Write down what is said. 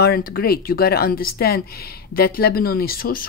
Aren't great. You got to understand that Lebanon is so